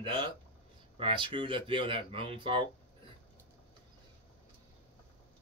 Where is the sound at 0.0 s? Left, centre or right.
Centre.